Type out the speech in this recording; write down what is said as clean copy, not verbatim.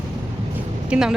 Kin nang.